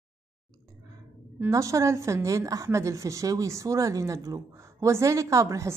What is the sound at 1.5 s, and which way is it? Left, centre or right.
A woman's voice, right.